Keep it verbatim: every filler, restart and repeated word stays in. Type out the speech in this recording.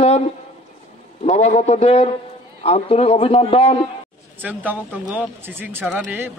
নবাগতদের আন্তরিক অভিনন্দন। Chwng tabuk tongo Chiching Sarani.